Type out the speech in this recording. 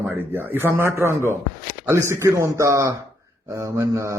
ಮಾಡಿದ್ಯಾ? If I'm not wrong, ಅಲ್ಲಿ ಸಿಕ್ಕಿರುವಂತ ಮೀನ್.